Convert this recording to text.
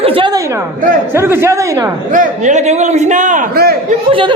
చేదైనా చెరుకు చేదైనా నీళ్ళకి మిషనా ఇప్పుడు.